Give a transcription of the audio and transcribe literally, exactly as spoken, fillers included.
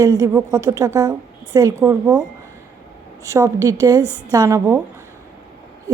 দিব, কত টাকা সেল করব, সব ডিটেলস জানাবো।